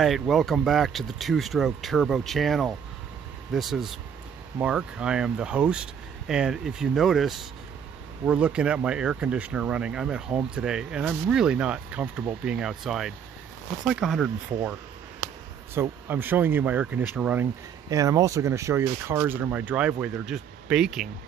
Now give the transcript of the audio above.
Right, welcome back to the Two Stroke Turbo channel. This is Mark, I am the host, and if you notice, we're looking at my air conditioner running. I'm at home today and I'm really not comfortable being outside. It's like 104. So I'm showing you my air conditioner running, and I'm also going to show you the cars that are in my driveway that are just baking.